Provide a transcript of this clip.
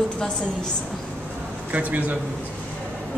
Василиса. Как тебя зовут?